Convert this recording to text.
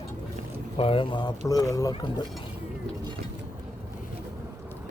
പഴം, ആപ്പിള്, വെള്ളമൊക്കെ ഉണ്ട്.